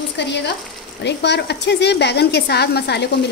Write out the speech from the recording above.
Use करिएगा। और एक बार अच्छे से बैगन के साथ मसाले को मिला।